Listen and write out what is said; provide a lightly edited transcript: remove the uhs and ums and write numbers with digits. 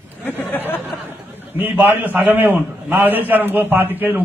నీ బాడీలో సగమే ఉంటాడు. నాకు తెలిసి అనుకో 25 కేజీలు.